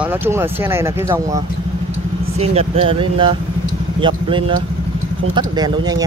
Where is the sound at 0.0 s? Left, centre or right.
Centre.